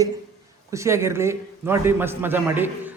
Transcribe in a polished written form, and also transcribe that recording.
ಖುಷಿಯಾಗಿರಲಿ ನೋಡ್ರಿ, ಮಸ್ತ್ ಮಜಾ ಮಾಡಿ.